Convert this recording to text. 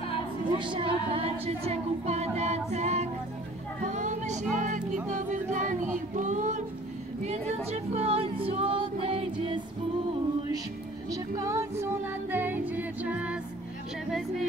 Musiał patrzeć, jak upada tak. Pomyśl, jaki to był dla nich ból, wiedząc, że w końcu odejdzie, spójrz, że w końcu nadejdzie czas, że wezmie.